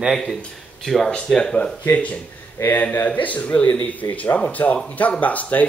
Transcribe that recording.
Connected to our step-up kitchen. And this is really a neat feature. I'm going to talk, you talk about state